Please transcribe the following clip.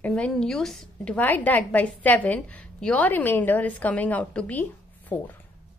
And when you divide that by 7, your remainder is coming out to be 4.